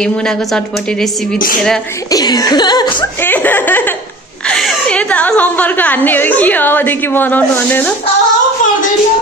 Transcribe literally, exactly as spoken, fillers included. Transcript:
मुनाको चटपटे recipe देखेर यता सम्पर्क हान्ने हो कि अबदेखि बनाउनु भनेर। पर्दैन।